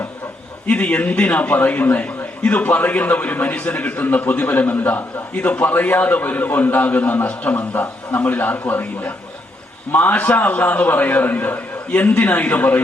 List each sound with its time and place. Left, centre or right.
0.7 s a man's voice: left